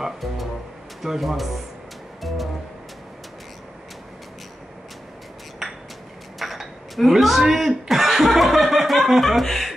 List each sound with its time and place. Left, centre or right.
1.0 s speech: centre
5.6 s a sound: centre
6.4 s chuckle: centre